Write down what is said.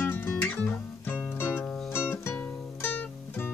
(no speech)